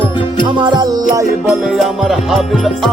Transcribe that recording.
আমার আল্লাহ বলে আমার হাবিব।